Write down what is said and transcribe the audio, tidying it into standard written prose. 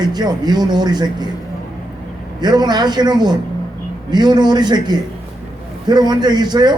있죠. 미운 오리 새끼. 여러분 아시는 분? 미운 오리 새끼 들어본 적 있어요?